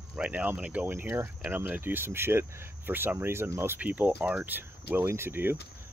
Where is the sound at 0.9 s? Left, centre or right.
Right.